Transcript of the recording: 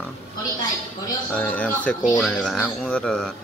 Đây, em Seiko này giá cũng rất là.